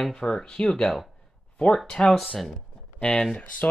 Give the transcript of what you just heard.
For Hugo, Fort Towson, and